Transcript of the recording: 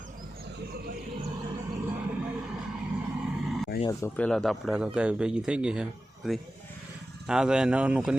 અહીંયા તો પહેલાં તો આપણે તો કઈ ભેગી થઈ ગઈ છે બધી. આ તો નવું.